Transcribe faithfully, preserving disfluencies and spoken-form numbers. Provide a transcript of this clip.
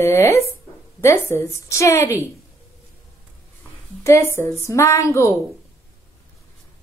This, this is cherry. This is mango.